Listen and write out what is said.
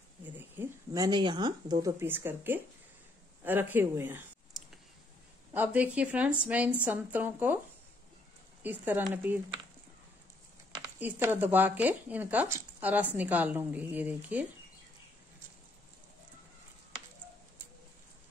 ये देखिए, मैंने यहाँ दो दो पीस करके रखे हुए हैं। अब देखिए फ्रेंड्स, मैं इन संतरों को इस तरह दबा के इनका रस निकाल लूंगी। ये देखिए।